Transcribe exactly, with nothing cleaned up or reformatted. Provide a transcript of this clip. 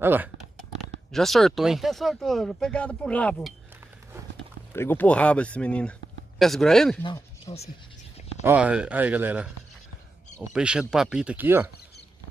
Olha lá. Já sortou, hein? Até soltou, pegado pro rabo. Pegou pro rabo esse menino. Quer segurar ele? Não, só você. Ó, aí, galera. O peixe é do Papito aqui, ó.